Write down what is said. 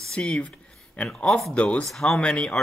Received, and of those, how many are